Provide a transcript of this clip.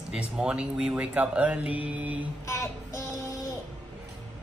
This morning we wake up early. At 8.